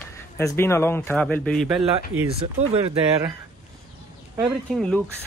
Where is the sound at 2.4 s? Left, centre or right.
Right.